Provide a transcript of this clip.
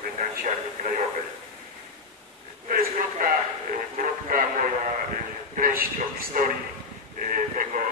Komendancie Armii Krajowej. To jest krótka moja treść o historii tego.